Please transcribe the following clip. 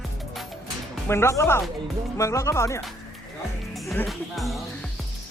เหมือนร็อกหรือเปล่าเหมือนร็อกหรือเปล่าเนี่ย